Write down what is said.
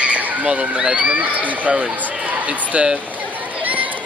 Model Management in Paris. It's the